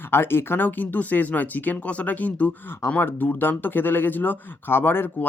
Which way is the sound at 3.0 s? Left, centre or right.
Left.